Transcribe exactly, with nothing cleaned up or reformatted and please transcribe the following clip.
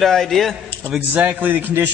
Idea of exactly the condition.